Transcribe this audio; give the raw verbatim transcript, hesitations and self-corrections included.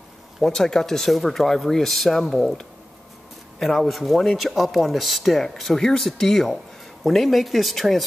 Once I got this overdrive reassembled, and I was one inch up on the stick. So here's the deal. When they make this trans